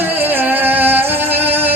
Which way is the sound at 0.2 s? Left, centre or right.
Right.